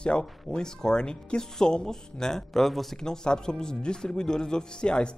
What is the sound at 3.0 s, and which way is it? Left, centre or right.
Speech, centre.